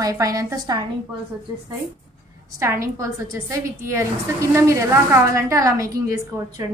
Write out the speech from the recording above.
పైన అంతా standing pearls వచ్చేస్తాయి, స్టాండింగ్ పర్ల్స్ వచ్చేస్తాయి with ear rings. కింద మీరు ఎలా కావాలంటే అలా మేకింగ్ చేసుకోవచ్చు అండి.